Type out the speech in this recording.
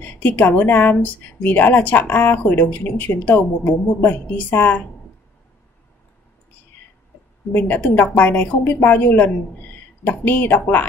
Thì cảm ơn AMS vì đã là trạm A khởi đầu cho những chuyến tàu 1417 đi xa. Mình đã từng đọc bài này không biết bao nhiêu lần, đọc đi đọc lại.